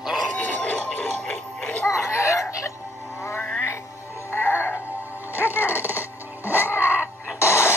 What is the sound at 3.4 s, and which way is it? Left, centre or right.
Music, left.